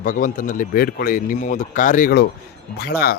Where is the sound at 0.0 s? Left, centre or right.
Left.